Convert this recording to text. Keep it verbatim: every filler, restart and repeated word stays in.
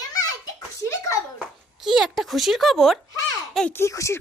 একটা খুশির খবর। কি একটা খুশির খবর? হ্যাঁ। এই কি খুশির?